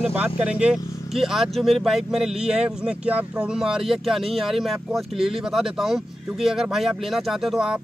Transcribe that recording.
बात करेंगे कि आज जो मेरी बाइक मैंने ली है उसमें क्या प्रॉब्लम आ रही है, क्या नहीं आ रही, मैं आपको आज क्लियरली बता देता हूँ। क्योंकि अगर भाई आप लेना चाहते हो तो आप।